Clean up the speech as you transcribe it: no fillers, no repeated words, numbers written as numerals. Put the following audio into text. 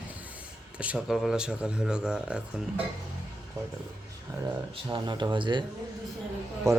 তো সকালবেলা সকাল হলো গা, এখন কয়টা, 9:30 বাজে।